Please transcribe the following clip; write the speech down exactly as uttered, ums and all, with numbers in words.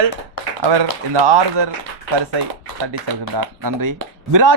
அவர் இந்த ஆறுதல் பரிசை தட்டி செல்கின்றார். நன்றி. விரா.